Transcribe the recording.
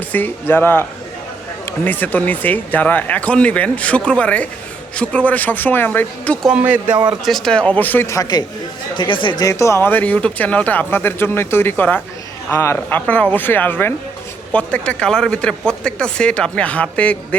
যারা নিচে তো নিচেই, যারা এখন নেবেন শুক্রবারে, শুক্রবারে সবসময় আমরা একটু কমে দেওয়ার চেষ্টা অবশ্যই থাকে, ঠিক আছে? যেহেতু আমাদের ইউটিউব চ্যানেলটা আপনাদের জন্যই তৈরি করা, আর আপনারা অবশ্যই আসবেন। প্রত্যেকটা কালারের ভিতরে প্রত্যেকটা সেট আপনি হাতে।